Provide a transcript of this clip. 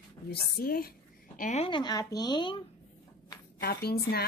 You see? And ang ating toppings na.